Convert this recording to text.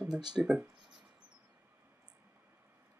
Something stupid.